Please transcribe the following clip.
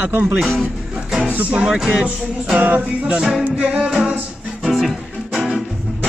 Accomplished. Supermarket done. We'll see.